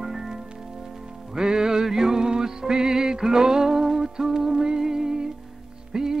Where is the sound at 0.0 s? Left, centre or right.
Centre.